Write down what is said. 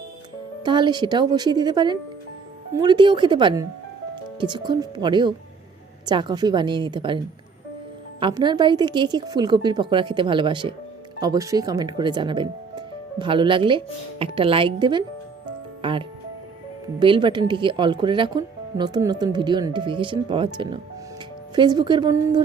তাহলে সেটাও বসিয়ে দিতে পারেন, মুড়ি দিয়েও খেতে পারেন। কিছুক্ষণ পরেও চা কফি বানিয়ে নিতে পারেন। আপনার বাড়িতে কে কে ফুলকপির পকোড়া খেতে ভালোবাসে অবশ্যই কমেন্ট করে জানাবেন। ভালো লাগলে একটা লাইক দেবেন আর বেল বাটনটিকে অল করে রাখুন নতুন নতুন ভিডিও নোটিফিকেশান পাওয়ার জন্য। ফেসবুকের বন্ধু।